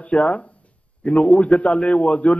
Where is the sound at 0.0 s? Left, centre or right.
Left.